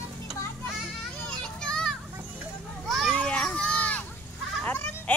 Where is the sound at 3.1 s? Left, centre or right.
Centre.